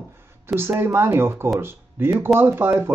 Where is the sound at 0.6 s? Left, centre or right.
Right.